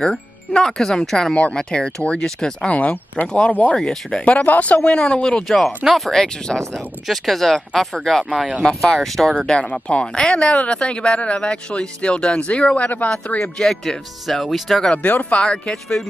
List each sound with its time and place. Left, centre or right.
0.0 s speech: centre
2.7 s speech: left
5.9 s speech: centre
9.0 s speech: centre
9.7 s speech: left
13.4 s speech: centre
14.9 s speech: left
15.4 s speech: centre